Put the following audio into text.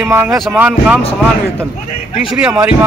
मांग है समान काम समान वेतन। तीसरी हमारी मांग।